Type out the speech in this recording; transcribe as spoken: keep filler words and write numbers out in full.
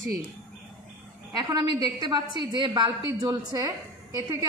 এখন আমি দেখতে পাচ্ছি যে বাল্বটি জ্বলছে। এ থেকে।